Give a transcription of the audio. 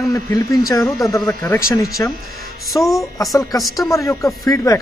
పిలిపించారు, దాని తర్వాత కరెక్షన్ ఇచ్చాం. సో అసలు కస్టమర్ యొక్క ఫీడ్బ్యాక్.